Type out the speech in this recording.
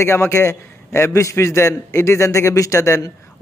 থেকে আমাকে 20 পিস দেন, এই ডিজাইন থেকে 20টা দেন।